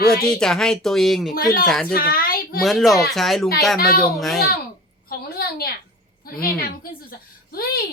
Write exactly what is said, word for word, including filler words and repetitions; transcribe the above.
พื่อที่จะให้ตัวเองนี่ขึ้นศาล เหมือนหลอกใช้ เหมือนหลอกใช้ลุงก้านมะยมไง เรื่องของเรื่องเนี่ยเพื่อให้นำขึ้นสู่ศาลเฮ้ย